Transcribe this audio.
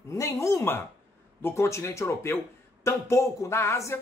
Nenhuma no continente europeu, tampouco na Ásia.